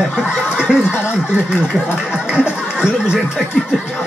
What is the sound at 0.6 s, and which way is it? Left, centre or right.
Snicker, centre.